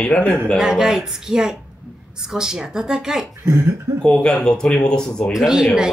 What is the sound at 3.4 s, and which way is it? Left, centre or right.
Speech, right.